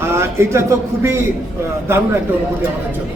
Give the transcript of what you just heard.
এটা তো খুবই দারুণ একটা অনুভূতি আমাদের জন্য।